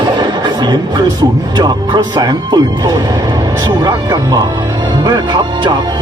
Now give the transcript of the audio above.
เสียงกระสุนจากพระแสงปืนต้น สุรกันมา แม่ทัพจาก